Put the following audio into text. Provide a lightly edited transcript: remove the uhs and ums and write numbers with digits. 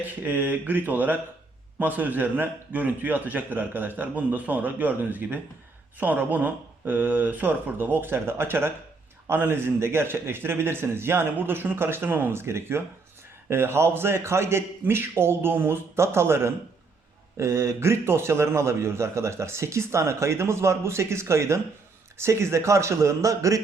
Grid olarak masa üzerine görüntüyü atacaktır arkadaşlar. Bunu da sonra gördüğünüz gibi sonra bunu Surfer'da, Voxer'da açarak analizini de gerçekleştirebilirsiniz. Yani burada şunu karıştırmamamız gerekiyor. Hafızaya kaydetmiş olduğumuz dataların grid dosyalarını alabiliyoruz arkadaşlar. 8 tane kaydımız var. Bu 8 kaydın 8'de karşılığında grid.